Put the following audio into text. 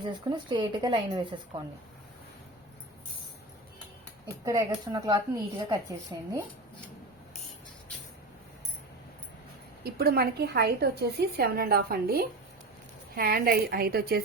వేసుకుని స్ట్రేట్గా లైన్ వేసేసుకోండి. ఇక్కడ ఎగస్తున్న క్లాత్ నీట్గా కట్ చేసేయండి. ఇప్పుడు మనకి హైట్ వచ్చేసి 7.5 అండి. హ్యాండ్ హైట్ వచ్చేసి.